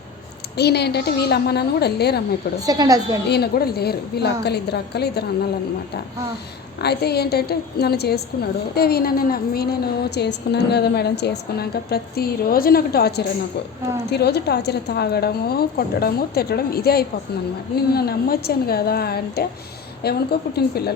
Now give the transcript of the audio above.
ఈయన ఏంటంటే వీళ్ళ అమ్మ నాన్న కూడా లేరమ్మ ఇప్పుడు. Second husband. ఈయన కూడా లేరు. వీళ్ళ అక్కలు, ఇద్దరు అక్కలు, ఇద్దరు అన్నలు అనమాట. అయితే ఏంటంటే నన్ను చేసుకున్నాడు. అయితే ఈయన నేను నమ్మి నేను చేసుకున్నాను కదా మేడం, చేసుకున్నాక ప్రతిరోజు నాకు టార్చర్, నాకు ప్రతిరోజు టార్చర్, తాగడము, కొట్టడము, తిట్టడం ఇదే అయిపోతుంది అనమాట. నిన్ను నమ్మొచ్చాను కదా అంటే ఏమనుకో పుట్టిన పిల్లలు.